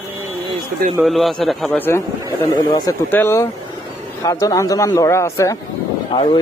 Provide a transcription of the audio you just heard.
এই স্কুটি লৈ লোৱা আছে, দেখা পাইছে, ইয়াতে লৈ লোৱা আছে। টোটেল 7জন 8জনমান ল'ৰা আছে আৰু।